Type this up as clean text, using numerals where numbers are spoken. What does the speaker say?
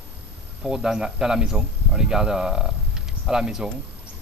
Pour dans la maison, on les garde à la maison.